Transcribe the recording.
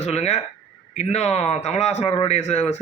சொல்லுங்கள். இன்னும் கமலஹாசன் அவர்களுடைய.